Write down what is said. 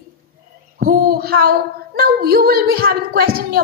Who, how. Now you will be having question in your